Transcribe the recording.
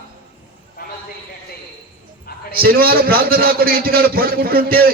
శనివారం ప్రార్థన కూడా ఇంటికాడ పడుకుంటుంటే.